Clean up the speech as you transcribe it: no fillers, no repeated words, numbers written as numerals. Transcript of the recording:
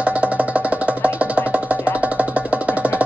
I need to find a jet.